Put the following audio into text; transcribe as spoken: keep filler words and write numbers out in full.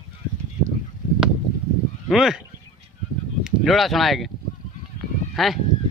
डोड़ा सुनाएगा हैं।